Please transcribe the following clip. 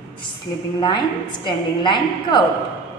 Sleeping line, standing line, curved.